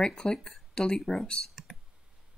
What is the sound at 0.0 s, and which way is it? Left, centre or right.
Speech, centre.